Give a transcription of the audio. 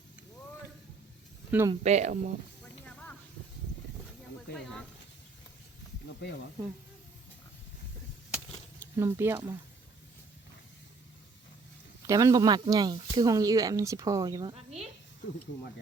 นมเปรี้ยวหมอ นมเปรี้ยวนะ นมเปรี้ยวเหรอ นมเปรี้ยวมา แต่มันบ่มัดใหญ่ คือของอีเอื้อยมันสิพออยู่บ่ คือมัด